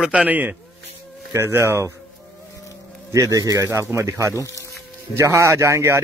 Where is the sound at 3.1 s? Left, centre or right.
Right.